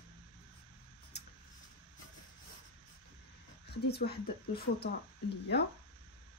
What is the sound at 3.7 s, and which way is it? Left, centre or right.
Speech, left.